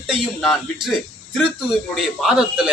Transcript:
நான் விற்று திருத்தூதர்களுடைய பாதத்துல.